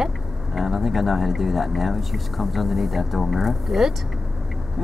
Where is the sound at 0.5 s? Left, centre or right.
Centre.